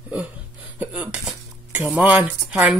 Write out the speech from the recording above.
Come on, I'm